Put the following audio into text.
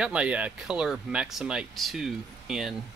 Got my color Maximite 2 in.